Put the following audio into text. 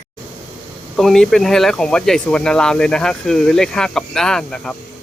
ตรงนี้เป็นไฮไลท์ของวัดใหญ่สุวรรณารามเลยนะฮะคือเลข5กลับด้านนะครับ